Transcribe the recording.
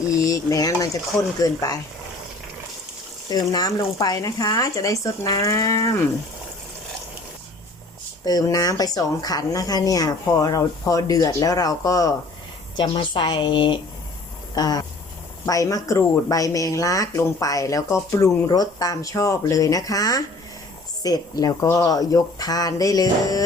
อีกไม่งั้นมันจะข้นเกินไป เติมน้ำลงไปนะคะ จะได้ซดน้ำ เติมน้ำไป2 ขันนะคะเนี่ยพอเดือดแล้วเราก็ จะมาใส่ ใบมะกรูดใบแมงลักลงไปแล้วก็ปรุงรสตามชอบเลยนะคะ เสร็จแล้วก็ยกทานได้เลย